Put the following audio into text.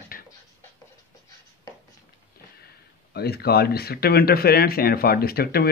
Is called destructive interference, and for destructive